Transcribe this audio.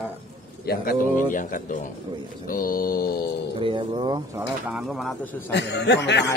Diangkat dong, diangkat dong. Oh iya, sorry. Tuh. Sorry ya bro, soalnya tangan gua mana tuh susah. Gua megang.